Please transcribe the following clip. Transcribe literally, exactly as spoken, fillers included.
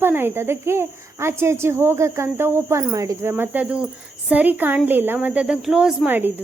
ಆಯ್ತು. ಅದಕ್ಕೆ ಆಚೆ ಆಚೆ ಹೋಗಕ್ಕಂತ ಓಪನ್ ಮಾಡಿದ್ವಿ. ಮತ್ತು ಅದು ಸರಿ ಕಾಣಲಿಲ್ಲ, ಮತ್ತು ಅದನ್ನು ಕ್ಲೋಸ್ ಮಾಡಿದ್ವಿ.